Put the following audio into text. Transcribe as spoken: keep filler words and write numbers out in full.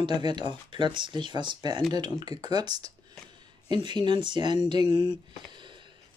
Und da wird auch plötzlich was beendet und gekürzt in finanziellen Dingen.